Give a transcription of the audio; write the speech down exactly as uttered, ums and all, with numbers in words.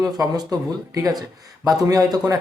সমস্ত ভুল, ঠিক আছে? বা তুমি হয়তো কোনো।